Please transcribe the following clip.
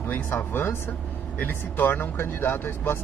Doença avança, ele se torna um candidato à extubação.